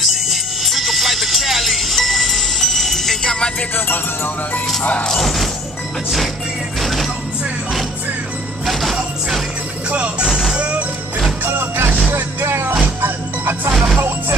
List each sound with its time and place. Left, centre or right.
0.0 s music: centre
3.7 s music: left
5.0 s music: centre
6.8 s music: centre
8.6 s jingle bell: centre
9.8 s music: right
10.2 s music: centre
10.5 s music: right
11.4 s music: right
12.1 s vehicle: right
12.8 s music: right